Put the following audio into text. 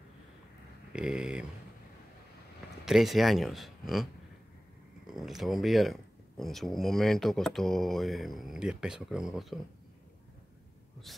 13 años, ¿no? Esta bombilla en su momento costó 10 pesos, creo que me costó.